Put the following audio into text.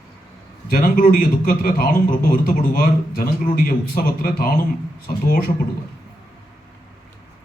ஜனங்களுடைய துக்கத்துல தானும் ரொம்ப வருத்தப்படுவார், ஜனங்களுடைய உற்சவத்துல தானும் சந்தோஷப்படுவார்.